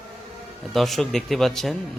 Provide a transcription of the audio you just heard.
দর্শক দেখতে পাচ্ছেন।